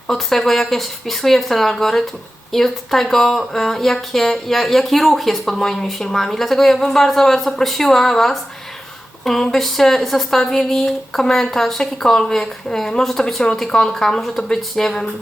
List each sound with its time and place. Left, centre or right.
0.1 s speech: centre